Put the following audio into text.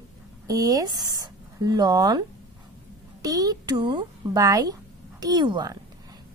S ln T2 by T1।